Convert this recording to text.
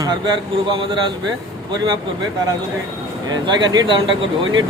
Surveyor group আমাদের আসবে, পরিমাপ করবে, তারা যদি জায়গা নির্ধারণটা করবে, ওই।